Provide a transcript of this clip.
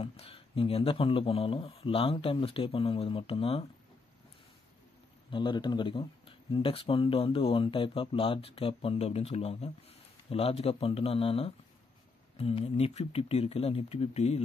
நீங்கள் எந்த ஃபண்டில் போனாலும் லாங் டைமில் ஸ்டே பண்ணும்போது மட்டும்தான் நல்ல ரிட்டர்ன் கிடைக்கும். இண்டெக்ஸ் ஃபண்டு வந்து one type of large cap fund அப்படின்னு சொல்லுவாங்க. லார்ஜ் கேப் ஃபண்டுனா என்னென்னா, நிஃப்டி 50 இருக்குல்ல, நிஃப்டி 50.